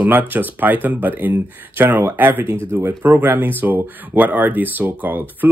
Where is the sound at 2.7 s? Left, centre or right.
Right.